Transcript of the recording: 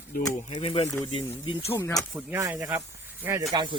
ดูให้เพื่อนๆดูดินชุ่มนะครับขุดง่ายนะครับ ง่ายจากการขุด